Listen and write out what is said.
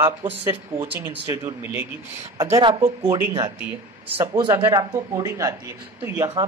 आपको सिर्फ coaching institute मिलेगी। अगर आपको कोडिंग आती है, सपोज अगर आपको कोडिंग आती है तो यहाँ।